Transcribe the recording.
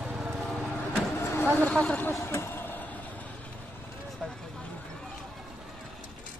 Faster, faster, push, push.